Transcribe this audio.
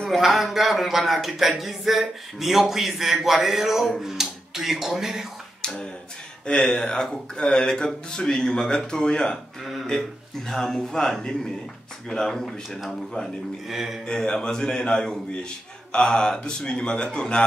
Umuhanga numva ntakitagize, niyo kwizegwa rero tuyikomereho. Reka dusubiye inyuma gatoya. Nta muvandimwe, sibyo? Namwumvishe, nta muvandimwe. Amazina ye nayumvishe. Aha dusubiye inyuma gato nta.